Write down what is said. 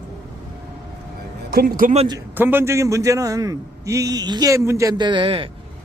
근본적인 문제는 이게 문제인데.